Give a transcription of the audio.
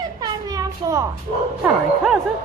Tá minha avó? Tá lá em casa.